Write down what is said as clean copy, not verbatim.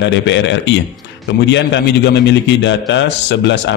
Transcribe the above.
DPR RI. Kemudian kami juga memiliki data 11